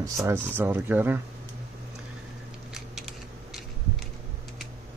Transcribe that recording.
Sizes all together.